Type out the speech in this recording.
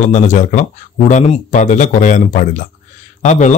തന്നെ ചേർക്കണം. കൂടാനും പാടില്ല, കുറയാനും പാടില്ല. ആ വെള്ളം.